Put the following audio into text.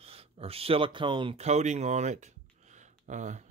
or silicone coating on it.